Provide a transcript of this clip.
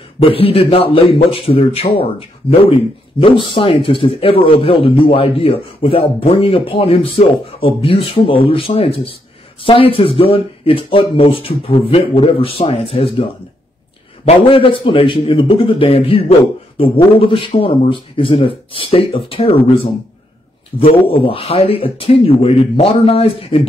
But he did not lay much to their charge, noting, no scientist has ever upheld a new idea without bringing upon himself abuse from other scientists. Science has done its utmost to prevent whatever science has done. By way of explanation, in the Book of the Damned, he wrote, the world of astronomers is in a state of terrorism, though of a highly attenuated, modernized, and